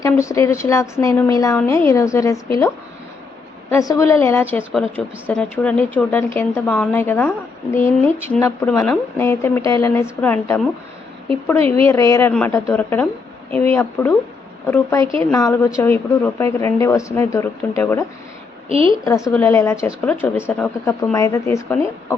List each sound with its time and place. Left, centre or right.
0.0 s a woman's voice: centre
3.7 s a woman's voice: centre
11.8 s a woman's voice: centre
18.7 s a woman's voice: right
19.0 s a woman's voice: centre